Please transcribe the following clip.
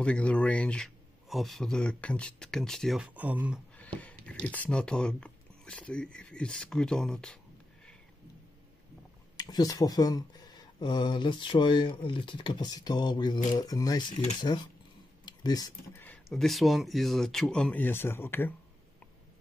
The range of the quantity of ohm, if it's not, if it's good or not. Just for fun, let's try a little capacitor with a nice ESR. This one is a 2 ohm ESR, okay?